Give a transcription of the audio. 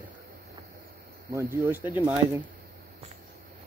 Mandi hoje tá demais, hein?